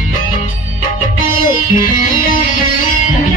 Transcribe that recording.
(no speech)